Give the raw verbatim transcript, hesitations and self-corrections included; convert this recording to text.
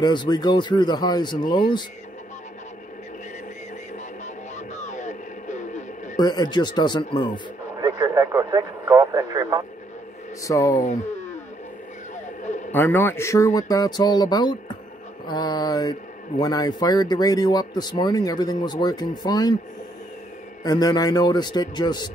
As we go through the highs and lows, it just doesn't move. Victor Echo six, Golf X-ray Papa. So, I'm not sure what that's all about. Uh, when I fired the radio up this morning, everything was working fine. And then I noticed it just